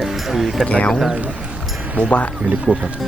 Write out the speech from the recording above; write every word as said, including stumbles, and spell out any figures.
แก้ว โบบะ Very good ครับ.